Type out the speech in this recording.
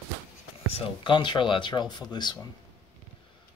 So contralateral for this one.